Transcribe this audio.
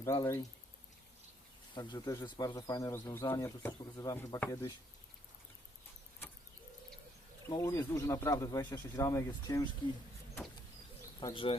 Dalej. Także też jest bardzo fajne rozwiązanie, to już pokazywałem chyba kiedyś. No ul jest duży naprawdę, 26 ramek, jest ciężki. Także.